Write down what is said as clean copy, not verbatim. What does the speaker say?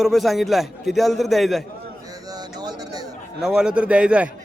रुपये सांगितलाय. किती आलं तर द्यायचं आहे? 9 आलं तर द्यायचं आहे.